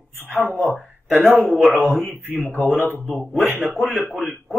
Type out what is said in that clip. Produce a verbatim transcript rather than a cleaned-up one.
سبحان الله، تنوع رهيب في مكونات الضوء. وإحنا كل كل كل.